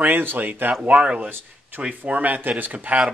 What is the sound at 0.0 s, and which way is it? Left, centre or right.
Speech, right.